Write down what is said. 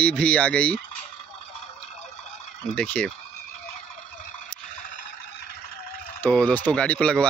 भी आ गई, देखिए। तो दोस्तों गाड़ी को लगवा।